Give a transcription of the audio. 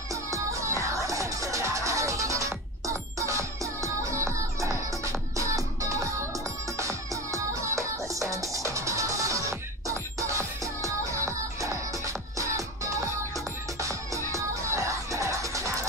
Let's dance.